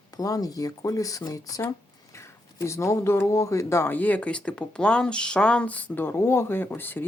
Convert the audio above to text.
План є, колісниця. І знов дороги. Да, є якийсь типу план, шанс, дороги, ось.